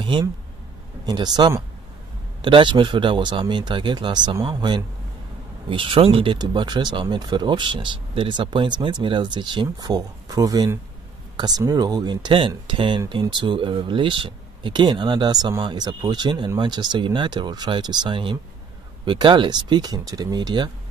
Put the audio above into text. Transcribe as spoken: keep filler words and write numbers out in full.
Him in the summer. The Dutch midfielder was our main target last summer when we strongly needed to buttress our midfield options. The disappointment made us ditch him for proving Casemiro, who in turn turned into a revelation. Again, another summer is approaching and Manchester United will try to sign him regardless. Speaking to the media.